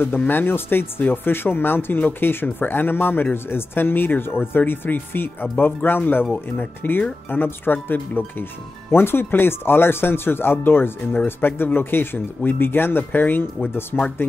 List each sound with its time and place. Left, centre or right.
0.3 s speech: left
6.5 s speech: left
6.9 s speech: left